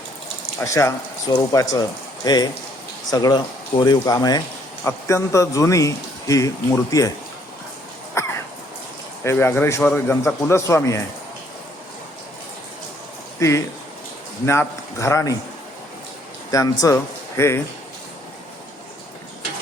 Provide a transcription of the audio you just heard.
अशा स्वरूपाचं हे सगळं कोरीव काम आहे. अत्यंत जुनी ही मूर्ती आहे. हे व्याघ्रेश्वर ज्यांचा कुलस्वामी आहे ती ज्ञात घराणी त्यांचं हे.